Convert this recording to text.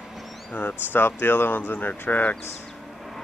And it stopped the other ones in their tracks.